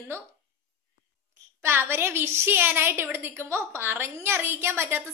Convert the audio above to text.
ഇപ്പൊ അവരെ വിഷ് ചെയ്യാനായിട്ട് ഇവിടെ നിൽക്കുമ്പോ പറഞ്ഞറിയിക്കാൻ പറ്റാത്ത.